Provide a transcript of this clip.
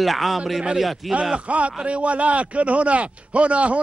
العامري من ياتينا الخاطري، ولكن هنا.